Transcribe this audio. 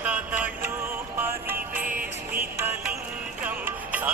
తదళోపరివేష్టితలింగం.